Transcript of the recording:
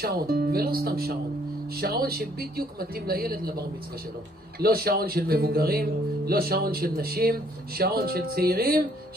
שעון, ולא סתם שעון, שעון שבדיוק מתאים לילד לבר מצווה שלו. לא שעון של מבוגרים, לא שעון של נשים, שעון של צעירים.